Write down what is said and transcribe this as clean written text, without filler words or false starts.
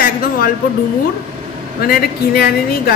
একদম অল্প ডুমুর, মানে এটা কিনে আনিনি।